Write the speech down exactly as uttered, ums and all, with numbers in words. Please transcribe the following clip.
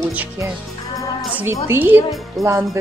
Цветы, ландыши.